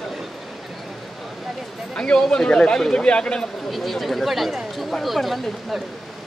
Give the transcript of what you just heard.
ಹಂಗೆ ಹೋಗ್ಬಂದು ಆ ಕಡೆ.